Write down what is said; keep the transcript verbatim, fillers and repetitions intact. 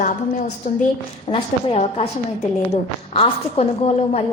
లాభమే వస్తుంది, నష్టపోయే అవకాశం అయితే లేదు. ఆస్తి కొనుగోలు మరియు